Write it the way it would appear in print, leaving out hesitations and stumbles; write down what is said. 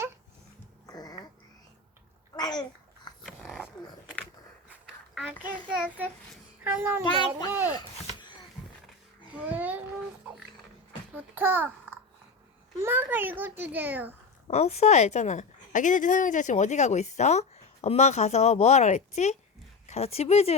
아기새들 하는 내내 물부터 엄마가 읽어주세요. 어, 수아 알잖아. 아기 돼지 삼형제 지금 어디 가고 있어? 엄마 가서 뭐 하라 그랬지? 가서 집을 지으.